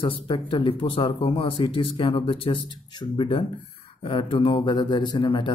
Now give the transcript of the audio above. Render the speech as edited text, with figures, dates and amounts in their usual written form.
Suspect a liposarcoma, a CT scan of the chest should be done to know whether there is any